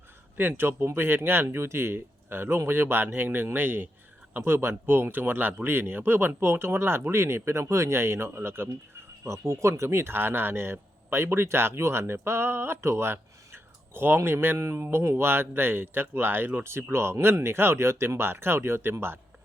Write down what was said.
เรียนจบผมไปเฮ็ดงานอยู่ที่โรงพยาบาลแห่งหนึ่งในอำเภอบ้านโป่งจังหวัดราชบุรีนี่อำเภอบ้านโป่งจังหวัดราชบุรีนี่เป็นอำเภอใหญ่เนาะแล้วก็ ผู้คนก็มีฐานะเนี่ยไปบริจาคอยู่หั่นเนี่ยป๊าดโถว่า ของนี่แม่นบ่ฮู้ว่าได้จักหลายรถ10ล้อเงินนี่คราวเดียวเต็มบาทคราวเดียวเต็มบาท